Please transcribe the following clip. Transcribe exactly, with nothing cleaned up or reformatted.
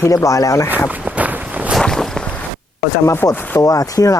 ที่เรียบร้อยแล้วนะครับ เราจะมาปลดตัวที่เร